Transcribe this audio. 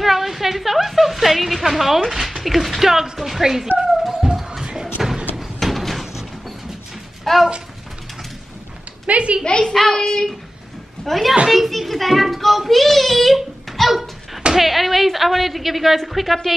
We're all excited. It's always so exciting to come home because dogs go crazy. Oh. Macy. Macy. Out. Oh yeah, Macy, because I have to go pee. Out. Okay, anyways, I wanted to give you guys a quick update.